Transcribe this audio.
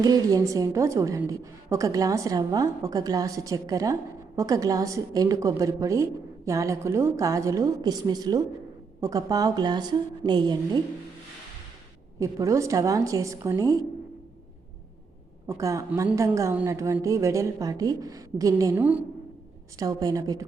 Ingredients ఏంటో చూడండి. ఒక గ్లాసు రవ్వ, ఒక గ్లాసు చక్కెర, ఒక గ్లాసు ఎండు కొబ్బరి పొడి, యాలకులు, కాజులు, కిస్మిస్లు, ఒక పావు గ్లాసు నెయ్యి అండి. ఇప్పుడు స్టవ్ ఆన్ చేసుకొని ఒక మందంగా ఉన్నటువంటి వెడల్పాటి గిన్నెను స్టవ్ పైన.